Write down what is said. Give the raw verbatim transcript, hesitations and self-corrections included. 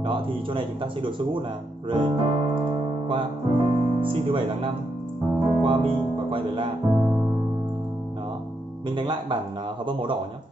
Đó, thì chỗ này chúng ta sẽ được số hút là rê qua si thứ bảy giáng năm, qua mi và quay về la. Đó, mình đánh lại bản uh, hợp âm màu đỏ nhé.